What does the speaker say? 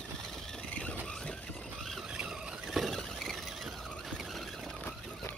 (no speech)